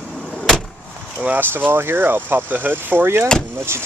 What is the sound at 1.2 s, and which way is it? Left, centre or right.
Speech, right.